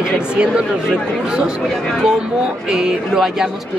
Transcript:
Ejerciendo los recursos como lo hayamos planeado.